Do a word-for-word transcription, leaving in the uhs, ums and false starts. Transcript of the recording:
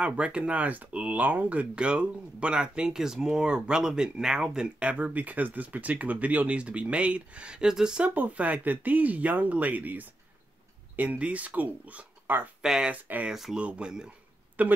I recognized long ago, but I think is more relevant now than ever because this particular video needs to be made, is the simple fact that these young ladies in these schools are fast ass little women. The